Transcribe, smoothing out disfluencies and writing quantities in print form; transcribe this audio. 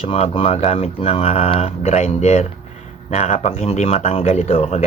Sa mga gumagamit ng grinder na kapag hindi matanggal ito, kagaya